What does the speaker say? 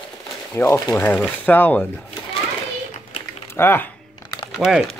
He also has a salad. Ah, wait.